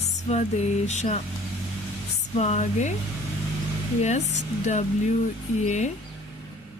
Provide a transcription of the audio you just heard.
ಸ್ವದೇಶ. ಸ್ವಾಗೆ SWA.